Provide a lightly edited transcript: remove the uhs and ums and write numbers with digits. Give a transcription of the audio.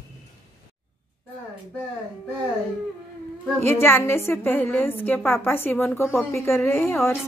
ये जाने से पहले उसके पापा सिमोन को पप्पी कर रहे हैं और।